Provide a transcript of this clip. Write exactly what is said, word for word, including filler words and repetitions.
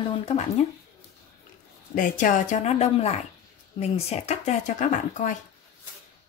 Luôn các bạn nhé. Để chờ cho nó đông lại, mình sẽ cắt ra cho các bạn coi.